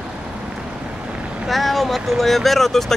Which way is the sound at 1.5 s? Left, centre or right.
Centre.